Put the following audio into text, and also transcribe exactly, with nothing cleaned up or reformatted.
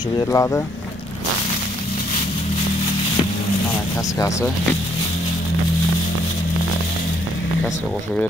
Beriladi. Mana kaskasi. Kaska qo'shib.